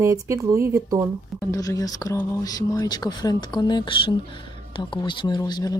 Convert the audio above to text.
Під Louis Vuitton. Дуже яскрава ось маєчка Friend Connection. Так, восьмий розмір.